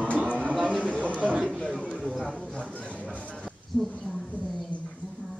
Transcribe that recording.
เรานี่เป็นคนต้นคิดเลย ชมการแสดงนะคะ